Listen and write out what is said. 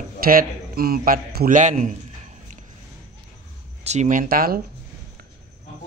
Pedet 4 bulan. Simental.